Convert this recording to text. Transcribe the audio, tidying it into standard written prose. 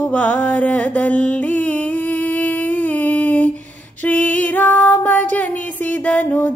ವಾರದಲ್ಲಿ ಶ್ರೀರಾಮ ಜನಿಸಿದನು.